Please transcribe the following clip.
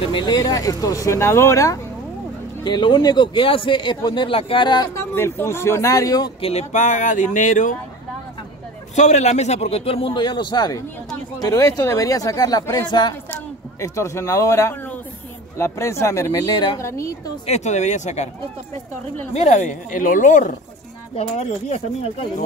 Mermelera extorsionadora, que lo único que hace es poner la cara del funcionario que le paga dinero sobre la mesa, porque todo el mundo ya lo sabe. Pero esto debería sacar la prensa extorsionadora, la prensa mermelera. Esto debería sacar. Mira, ve, el olor. Ya va varios días también, alcalde.